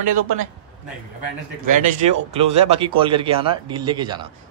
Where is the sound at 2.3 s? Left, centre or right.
Centre.